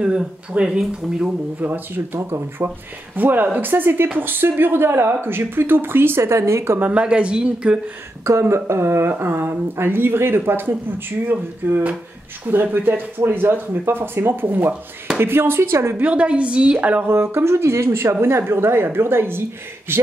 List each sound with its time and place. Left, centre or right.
0.0 s speech: right
1.6 s speech: right
2.1 s speech: right
3.2 s speech: right
6.2 s speech: right
6.8 s speech: right
8.2 s speech: right
16.1 s speech: right
16.7 s speech: right
17.1 s speech: right
18.4 s speech: right